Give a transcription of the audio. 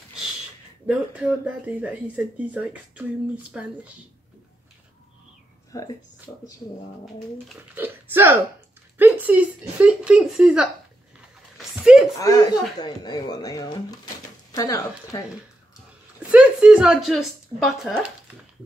Shh, don't tell Daddy that he said these are extremely Spanish. That is such a lie. So, thinks these are. Since I actually don't know what they are. 10 out of 10. Since these are just butter.